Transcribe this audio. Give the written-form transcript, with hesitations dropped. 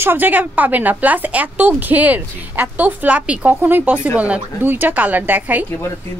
সব জায়গায় পাবেন না। প্লাস এত ঘের, এত ফ্লাপি কখনোই পসিবল না। দুইটা কালার দেখাই। একেবারে 3।